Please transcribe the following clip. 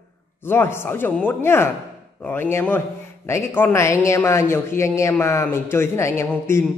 Rồi 6,1 triệu nhá. Rồi anh em ơi. Đấy cái con này anh em nhiều khi anh em mình chơi thế này anh em không tin.